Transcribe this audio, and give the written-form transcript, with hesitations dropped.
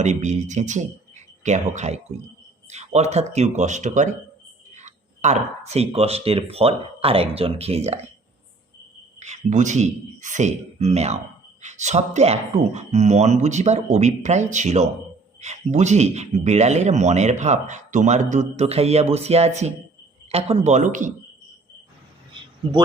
বিল চেঁচে কেহ খায় কই। অর্থাৎ কেউ কষ্ট করে আর সেই কষ্টের ফল আর একজন খেয়ে যায়। বুঝি সে ম্যাও শব্দে একটু মন বুঝিবার অভিপ্রায় ছিল। বুঝি বিড়ালের মনের ভাব, তোমার দুধ তো খাইয়া বসিয়া আছি, এখন বলো কি?